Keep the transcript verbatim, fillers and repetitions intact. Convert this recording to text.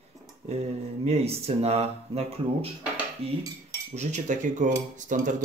y, miejsce na, na klucz i użycie takiego standardowego.